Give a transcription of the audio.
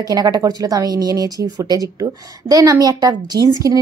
কেনাকাটা করছিল, তো আমি নিয়ে নিয়েছি ফুটেজ একটু। দেন আমি একটা জিন্স কিনে।